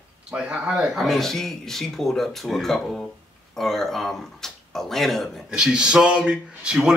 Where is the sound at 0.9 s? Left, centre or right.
Centre.